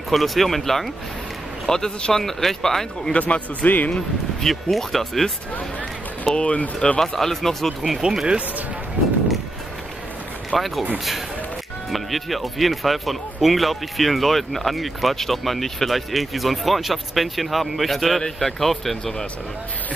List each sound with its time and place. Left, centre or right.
0.1 s speech: centre
3.1 s a man's voice: left
3.9 s speech: centre
6.3 s a man's voice: left
7.0 s speech: centre
8.0 s speech: right
10.5 s speech: centre
11.9 s speech: centre